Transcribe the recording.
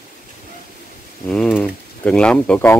Ừ, cưng lắm, tụi con.